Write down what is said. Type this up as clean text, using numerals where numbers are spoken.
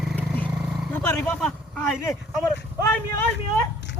বাবা রে বাবা, আয় রে আমার, ওই মিয়া, ওই মিয়া।